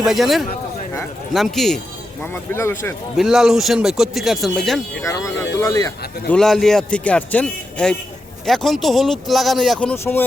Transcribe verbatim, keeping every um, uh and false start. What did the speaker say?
ভাইজানের নাম কি? মোহাম্মদ বিল্লাল হোসেন। বিল্লাল হোসেন ভাই, কোথেকে আসছেন ভাইজান? এগারো বাজার দুলালিয়া। দুলালিয়া থেকে আসছেন। এই এখন তো হলুদ লাগানো এখনো সময়।